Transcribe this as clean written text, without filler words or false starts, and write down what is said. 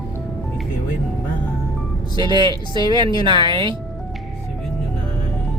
มีเซเว่นบ้าง เซเลเซเว่นอยู่ไหน เซเว่นอยู่ไหน